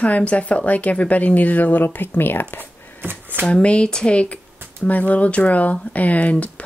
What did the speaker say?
Times I felt like everybody needed a little pick-me-up. So I may take my little drill and